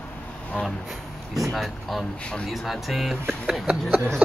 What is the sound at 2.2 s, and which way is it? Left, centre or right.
Speech, left.